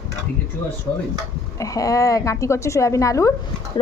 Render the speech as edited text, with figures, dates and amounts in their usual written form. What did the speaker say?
হ্যাঁ, গাঁটি করছে সয়াবিন আলুর।